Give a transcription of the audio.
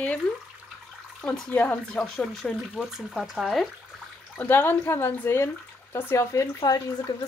Und hier haben sich auch schon schön die Wurzeln verteilt. Und daran kann man sehen, dass sie auf jeden Fall diese gewisse